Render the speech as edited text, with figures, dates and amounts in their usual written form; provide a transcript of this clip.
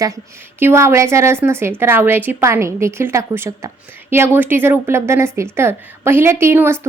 आहे किंवा आवळ्याचा रस नसेल तर आवळ्याची पाने देखील टाकू शकता. या गोष्टी जर उपलब्ध नसतील तर पहिल्या तीन वस्तू.